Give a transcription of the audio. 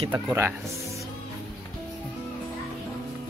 Kita kuras.